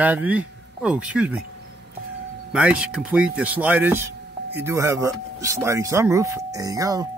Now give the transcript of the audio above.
Vanity. Oh, excuse me. Nice, complete, the sliders. You do have a sliding sunroof. There you go.